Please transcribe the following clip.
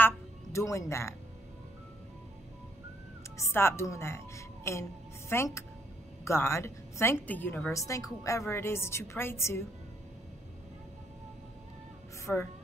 Doing that. Stop doing that. And thank God, thank the universe, thank whoever it is that you pray to for